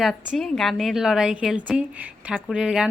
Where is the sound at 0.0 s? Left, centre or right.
Centre.